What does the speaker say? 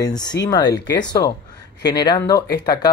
Encima del queso, generando esta capa.